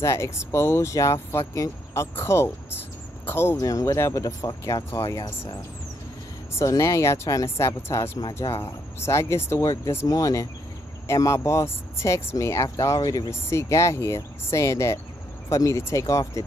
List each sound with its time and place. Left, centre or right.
0.0 s speech: left
3.5 s speech: left
6.6 s speech: left
13.5 s speech: left